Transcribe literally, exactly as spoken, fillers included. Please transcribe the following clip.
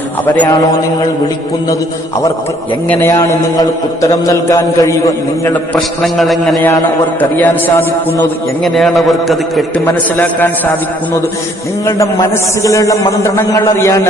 അവരെയാണോ നിങ്ങൾ വിളിക്കുന്നത്? അവർക്ക് എങ്ങനെയാണ് നിങ്ങൾ ഉത്തരം നൽകാൻ കഴിയുക? നിങ്ങളുടെ പ്രശ്നങ്ങൾ എങ്ങനെയാണ് അവർക്കറിയാൻ സാധിക്കുന്നത്? എങ്ങനെയാണ് അവർക്കത് കേട്ട് മനസ്സിലാക്കാൻ സാധിക്കുന്നത്? നിങ്ങളുടെ മനസ്സുകളുടെ മന്ത്രണങ്ങൾ അറിയാൻ.